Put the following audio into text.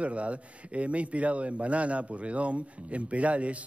Verdad. Me he inspirado en Banana, Pueyrredón, en Perales.